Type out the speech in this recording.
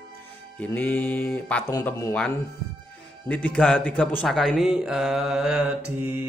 Ini patung temuan. Ini tiga pusaka ini di.